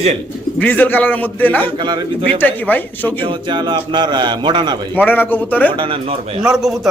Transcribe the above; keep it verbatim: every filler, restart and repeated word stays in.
Grizzle কালারের মধ্যে না? কালারের ভিতরে। বিটটা কি ভাই? শৌখিন? হচ্ছে হলো আপনার মডার্না ভাই। মডার্না কবুতরের মডার্না নর ভাই। নর কবুতর।